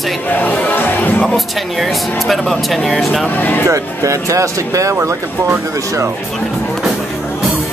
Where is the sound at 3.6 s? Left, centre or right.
Right.